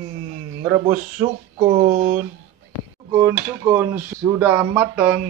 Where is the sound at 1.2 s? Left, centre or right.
Right.